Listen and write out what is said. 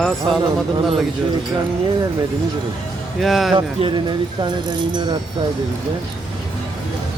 Sağlam adımlarla gidiyoruz. Şu ekran niye vermedi müdürüm? Yani. Kap yerine bir tane de minör atsaydı bize.